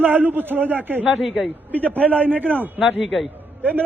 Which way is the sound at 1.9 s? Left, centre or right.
Right.